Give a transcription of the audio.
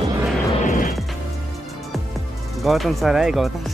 Gautam sir है, गौतम।